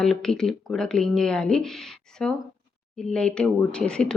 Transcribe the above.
కూడా క్లీన్ చేయాలి. సో ఇల్లు అయితే ఊడ్చేసి.